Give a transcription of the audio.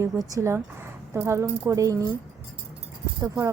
করছিলাম, তো ভাবলাম করেই নিই। তো।